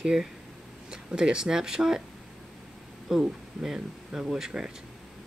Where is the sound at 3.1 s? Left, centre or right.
Centre.